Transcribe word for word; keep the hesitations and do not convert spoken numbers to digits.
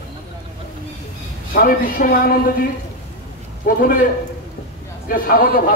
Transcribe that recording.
স্বামী বিশ্বময়ানন্দজি প্রথমে যে স্বাগত।